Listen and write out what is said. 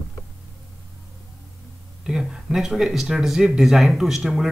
ठीक है, नेक्स्ट हो गया strategy design to stimulate.